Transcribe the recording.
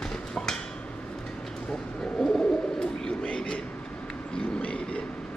Oh, you made it. You made it.